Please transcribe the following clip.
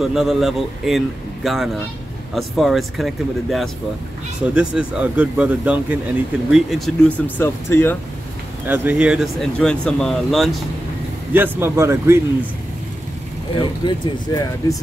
Another level in Ghana as far as connecting with the diaspora. So this is our good brother Duncan, and he can reintroduce himself to you as we're here just enjoying some lunch. Yes, my brother, greetings. Hey, greetings. Yeah, this